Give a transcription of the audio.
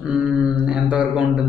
ఎంతవరకు ఉంటుంది.